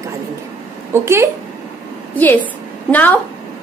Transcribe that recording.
निकालेंगे। Okay, yes, now.